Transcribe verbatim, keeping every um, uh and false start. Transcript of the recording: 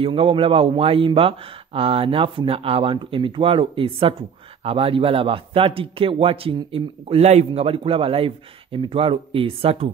Nga bwomulaba awo mwayimba, uh, n'afuna abantu emitwalo esatu abaali balaba, thirty k watching live, nga bali kulaba live emitwalo esatu.